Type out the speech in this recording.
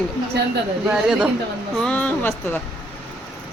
ಚಂದ ಅದ. ಭಾರಿ ಅದ. ಮಸ್ತ್ ಅದ.